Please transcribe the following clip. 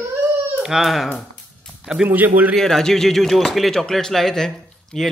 हाँ हाँ हाँ, अभी मुझे बोल रही है राजीव जीजू जो उसके लिए चॉकलेट्स लाए थे ये।